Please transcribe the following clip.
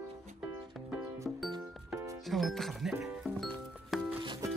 シャワーあったからね。